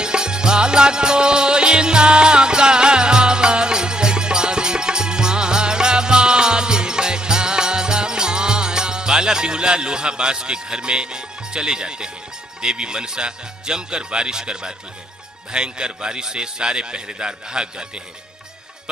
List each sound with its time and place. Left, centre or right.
0.0 s music: centre
12.7 s a man's voice: right